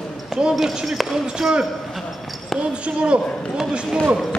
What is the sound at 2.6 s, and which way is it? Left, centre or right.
Speech, right.